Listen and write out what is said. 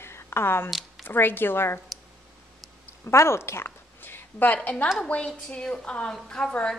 regular bottle cap. But another way to cover